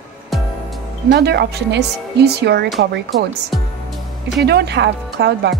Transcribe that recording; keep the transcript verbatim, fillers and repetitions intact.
Another option is use your recovery codes. If you don't have cloud backup,